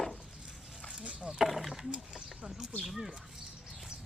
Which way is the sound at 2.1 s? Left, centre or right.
Centre.